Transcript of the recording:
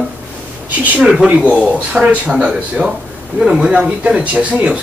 식신을 버리고 살을 취한다 그랬어요. 이거는 뭐냐면 이때는 재성이 없어요.